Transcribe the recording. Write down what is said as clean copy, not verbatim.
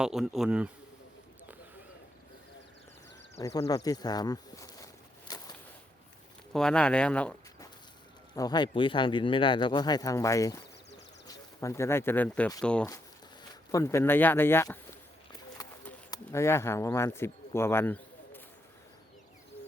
อุ่นๆ ไอ้พ่นรอบที่สาม เพราะว่าหน้าแล้งเราให้ปุ๋ยทางดินไม่ได้เราก็ให้ทางใบ มันจะได้เจริญเติบโต พ่นเป็นระยะระยะ ระยะห่างประมาณ10 กว่าวัน